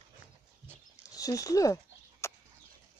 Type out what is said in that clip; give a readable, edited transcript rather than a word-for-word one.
Süslü.